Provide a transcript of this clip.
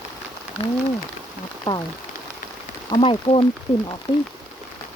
โอ้ อัดเต่า เอาไม้โกนปิ่นออกติ